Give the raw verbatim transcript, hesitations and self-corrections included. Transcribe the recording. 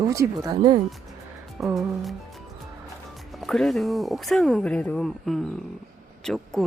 노지보다는 어 그래도 옥상은 그래도 음 조금.